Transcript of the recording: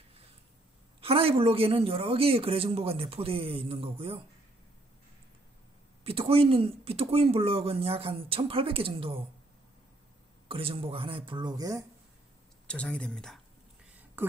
하나의 블록에는 여러 개의 거래 정보가 내포되어 있는 거고요. 비트코인 블록은 약 한 1800개 정도 거래 정보가 하나의 블록에 저장이 됩니다.